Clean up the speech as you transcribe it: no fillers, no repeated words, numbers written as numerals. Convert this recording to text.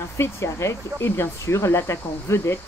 Fethi Harek et bien sûr l'attaquant vedette.